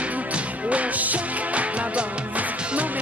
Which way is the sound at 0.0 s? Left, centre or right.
Right.